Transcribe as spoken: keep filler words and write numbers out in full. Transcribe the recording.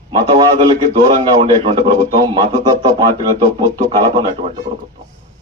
మతవాదులకి దూరంగా ఉండేటువంటి ప్రభుత్వం, మతతత్వ పార్టీలతో పొత్తు కలపనటువంటి ప్రభుత్వం.